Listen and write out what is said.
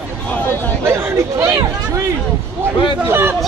They only clear trees.